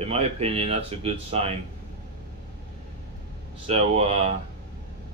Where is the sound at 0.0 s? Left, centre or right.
Centre.